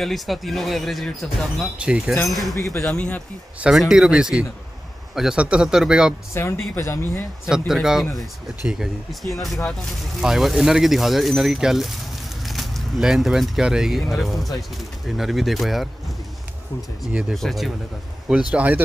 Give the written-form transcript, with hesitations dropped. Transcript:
इसका तीनों का एवरेज रेट चलता है अपना। ठीक है। 70 रुपये की पजामी है आपकी। 70 रुपीज़ की। अच्छा, 70-70 रुपये का। 70 की पजामी है, 70 का। ठीक है जी। इसकी इनर दिखाता हूँ। हाँ, एक बार इनर की दिखा दो, इनर की क्या लेंथ वेंथ क्या रहेगी। अरे वाह, इनर भी देखो यार, फुल साइज। ये देखो फुल। हाँ, ये तो।